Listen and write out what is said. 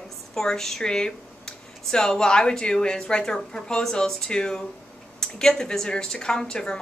Forestry. So what I would do is write their proposals to get the visitors to come to Vermont.